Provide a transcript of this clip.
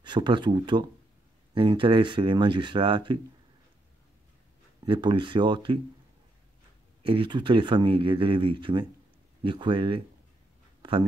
Soprattutto nell'interesse dei magistrati, dei poliziotti e di tutte le famiglie delle vittime di quelle famiglie.